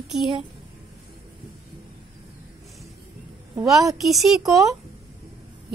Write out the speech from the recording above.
की है। वह किसी को।